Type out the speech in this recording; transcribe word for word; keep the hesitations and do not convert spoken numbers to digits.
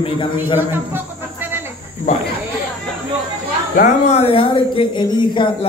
Mexicano, sinceramente. Vale. La vamos a dejar que elija la